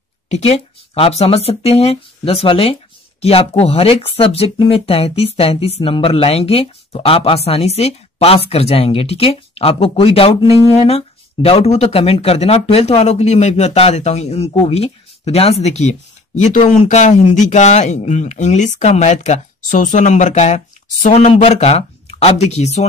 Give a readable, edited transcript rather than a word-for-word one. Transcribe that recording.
ठीक है, आप समझ सकते हैं 10 वाले कि आपको हर एक सब्जेक्ट में 33-33 नंबर लाएंगे तो आप आसानी से पास कर जाएंगे। ठीक है, आपको कोई डाउट नहीं है ना, डाउट हो तो कमेंट कर देना। 12th वालों के लिए मैं भी बता देता हूं उनको भी, तो ध्यान से देखिए, ये तो उनका हिंदी का, इंग्लिश का, मैथ का 100-100 नंबर का है। 100 नंबर का आप देखिए, 100।